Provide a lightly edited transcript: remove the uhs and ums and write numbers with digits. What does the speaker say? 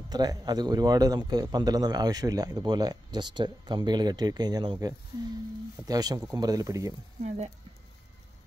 അത്ര അത് ഒരുപാട് നമുക്ക് പന്തലൊന്നും ആവശ്യമില്ല. ഇതുപോലെ ജസ്റ്റ് കമ്പികൾ കെട്ടി കഴിഞ്ഞാൽ നമുക്ക് അത്യാവശ്യം കുക്കുമ്പർ ഇതിൽ പിടിക്കും. അതെ.